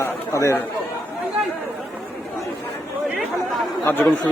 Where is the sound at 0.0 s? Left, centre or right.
Left.